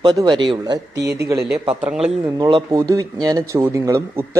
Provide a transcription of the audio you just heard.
30 വരെയുള്ള തീയതികളിലെ പത്രങ്ങളിൽ നിന്നുള്ള പൊതുവിജ്ഞാന ചോദ്യങ്ങളും.